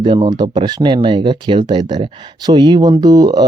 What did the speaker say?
ಅನ್ನುವಂಥ ಪ್ರಶ್ನೆಯನ್ನು ಈಗ ಕೇಳ್ತಾ ಇದ್ದಾರೆ. ಸೊ ಈ ಒಂದು